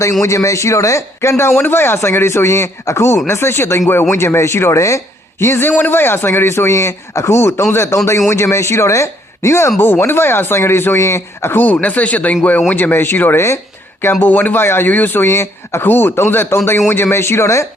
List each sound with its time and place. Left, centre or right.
0.0 s speech: left
1.5 s a man's voice: left
7.9 s speech: left
9.7 s speech: left
11.6 s a man's voice: left